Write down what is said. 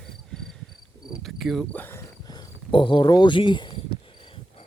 Такі огорожі.